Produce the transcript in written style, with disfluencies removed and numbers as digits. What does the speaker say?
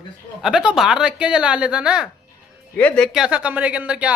अबे तो बाहर रख के जला लेता ना। ये देख कैसा कमरे के अंदर क्या।